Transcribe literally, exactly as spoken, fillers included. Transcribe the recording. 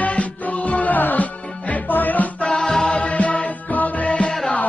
Ventura e poi lottare e scoperà.